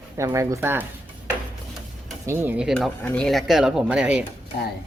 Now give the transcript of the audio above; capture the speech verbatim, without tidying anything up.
ยำแมงกูซ่า นี่อันนี้คือนกอันนี้แลกเกอร์รถผมมาเนี่ยพี่ ใช่